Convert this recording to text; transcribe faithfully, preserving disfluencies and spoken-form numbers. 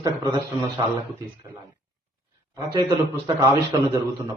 పుస్తక ప్రదర్శనశాలలకు తీసుకెళ్ళాలి. రచయితలు పుస్తక ఆవిష్కరణలు జరుగుతున్న.